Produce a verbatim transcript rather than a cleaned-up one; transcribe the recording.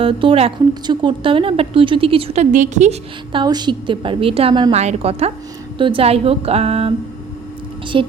তোর এখন কিছু করতে হবে না, বাট তুই যদি কিছুটা দেখিস তাও শিখতে পারবি, এটা আমার মায়ের কথা। তো যাই হোক, সে।